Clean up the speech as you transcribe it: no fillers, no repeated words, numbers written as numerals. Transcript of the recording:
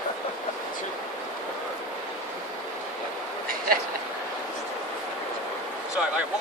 Sorry, all right, one.